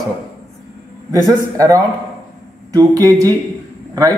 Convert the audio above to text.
So this is around 2 kg, right?